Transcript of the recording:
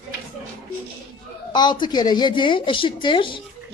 6 kere 7 eşittir.